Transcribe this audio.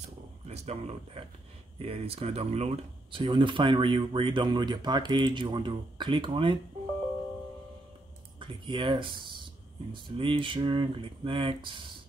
So let's download that. Yeah, it's gonna download. So you want to find where you download your package. You want to click on it. Click yes, installation, click next.